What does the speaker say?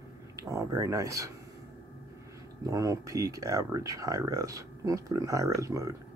Oh, very nice. Normal, peak, average, high res. Let's put it in high res mode.